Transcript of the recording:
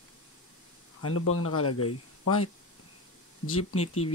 Ano bang nakalagay? White. Jeepney TV.